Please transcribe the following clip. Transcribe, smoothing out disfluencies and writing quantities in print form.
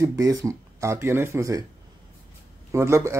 Base आती है ना इसमें से, तो मतलब।